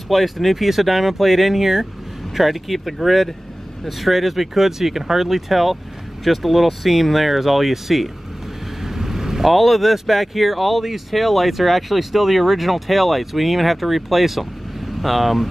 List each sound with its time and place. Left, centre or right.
0.1 s speech: centre
8.8 s vehicle: centre
9.5 s speech: centre